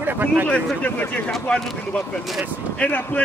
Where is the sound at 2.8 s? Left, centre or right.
Left.